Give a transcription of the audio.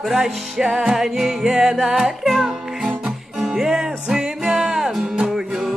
Прощание нарек безымянную.